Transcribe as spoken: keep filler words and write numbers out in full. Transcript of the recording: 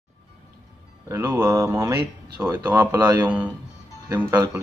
Hello uh, mga mate. So ito nga pala yung S I M calculator.